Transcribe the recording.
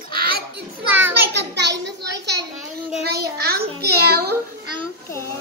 It smells like a dinosaur and my uncle. Uncle.